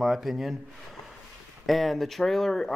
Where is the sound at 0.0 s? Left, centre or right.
Centre.